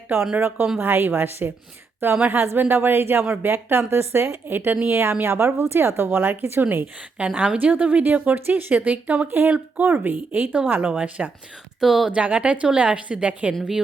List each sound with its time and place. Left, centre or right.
0.8 s a woman's voice: right
7.3 s a woman's voice: centre
11.8 s speech: centre
12.1 s a woman's voice: centre
13.5 s speech: centre